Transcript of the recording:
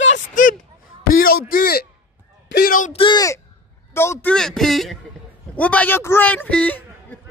Justin! P, don't do it! P, don't do it! Don't do it, P! What about your grand, P?